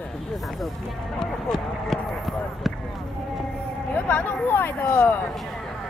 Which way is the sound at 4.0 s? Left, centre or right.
Left.